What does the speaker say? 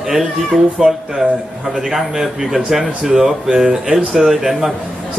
Alle de gode folk, der har været i gang med at bygge Alternativet op alle steder i Danmark.